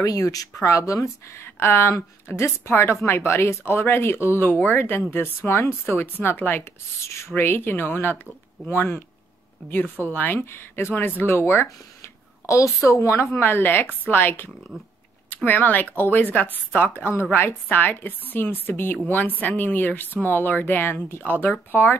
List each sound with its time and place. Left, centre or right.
0.0 s speech: left
10.1 s speech: left
12.0 s speech: left
14.7 s speech: centre
15.2 s speech: left